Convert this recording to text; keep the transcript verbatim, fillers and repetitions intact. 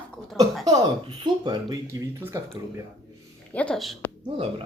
Trochę. O, to super, bo i kiwi, i truskawkę lubię. Ja też. No dobra.